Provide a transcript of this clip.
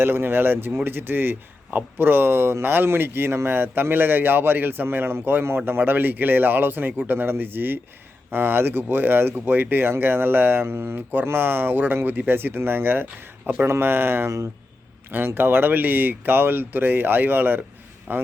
அதில் கொஞ்சம் வேலை இருந்துச்சு. முடிச்சுட்டு அப்புறம் 4 மணிக்கு நம்ம தமிழக வியாபாரிகள் சம்மேளனம் கோவை மாவட்டம் வடவள்ளி கிளையில் ஆலோசனை கூட்டம் நடந்துச்சு. அதுக்கு போயிட்டு அங்கே நல்ல கொரோனா ஊரடங்கு பற்றி பேசிகிட்டு இருந்தாங்க. அப்புறம் நம்ம வடவள்ளி காவல்துறை ஆய்வாளர்.